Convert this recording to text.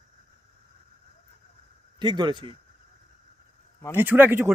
ঠিক ধরেছি। মানে? কিছু না কিছু।